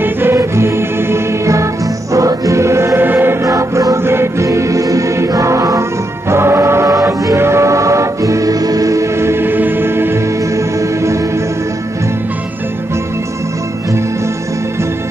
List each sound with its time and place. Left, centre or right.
0.0 s music: right
3.0 s choir: right
3.4 s music: right
7.3 s music: right
10.5 s music: right